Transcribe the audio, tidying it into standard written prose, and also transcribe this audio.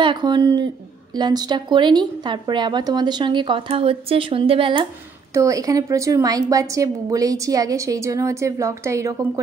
এখন লাঞ্চটা করে নিই, তারপরে আবার তোমাদের সঙ্গে কথা হচ্ছে সন্ধেবেলা। তো এখানে প্রচুর মাইক বাজছে বলেইছি আগে, সেই জন্য হচ্ছে ব্লগটা এরকম করে।